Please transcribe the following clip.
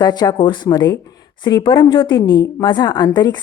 च्या कोर्समध्ये श्री परमज्योतींनी माझा आंतरिक.